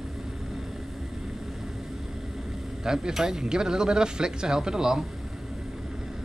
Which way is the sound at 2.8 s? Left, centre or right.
Centre.